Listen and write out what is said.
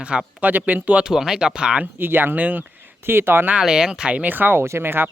นะครับ ก็จะเป็นตัวถ่วงให้กับผานอีกอย่างหนึ่งที่ตอนหน้าแล้งไถไม่เข้าใช่ไหมครับ